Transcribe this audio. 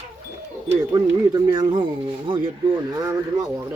เลขมันมีตำแหน่งเฮาเฮ็ดอยู่นะ มันจะมาออก